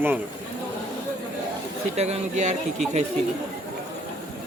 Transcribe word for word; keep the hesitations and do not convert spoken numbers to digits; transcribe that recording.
চিটাগাং গিয়ে আর কি কি খাইছিলি?